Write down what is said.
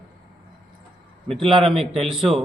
మిత్రులారా, మీకు తెలుసు,